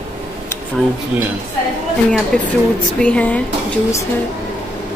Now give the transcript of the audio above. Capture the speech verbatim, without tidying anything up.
Fruits भी हैं। And यहाँ पे फ्रूट्स भी हैं, जूस है।